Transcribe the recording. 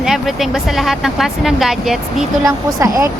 Everything, basta lahat ng klase ng gadgets dito lang po sa Eco.